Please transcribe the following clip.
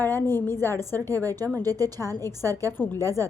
पाळ्या नेहमी जाडसर ठेवायच्या, म्हणजे ते छान एकसारख्या फुगल्या जातात.